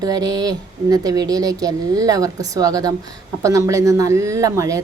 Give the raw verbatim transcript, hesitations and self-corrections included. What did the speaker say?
കൂട്ടുകാരെ, ഇന്നത്തെ വീഡിയോയിലേക്ക് എല്ലാവർക്കും സ്വാഗതം. അപ്പം നമ്മളിന്ന് നല്ല മഴ.